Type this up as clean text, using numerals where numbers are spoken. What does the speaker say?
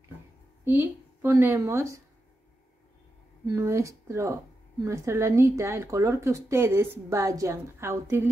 Y ponemos nuestra lanita, el color que ustedes vayan a utilizar.